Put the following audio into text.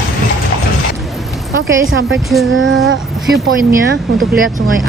Oke, sampai ke viewpointnya untuk lihat Sungai.